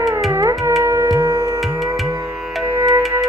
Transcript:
(no speech)